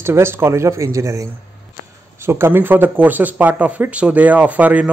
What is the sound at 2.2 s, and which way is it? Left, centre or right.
Speech, right.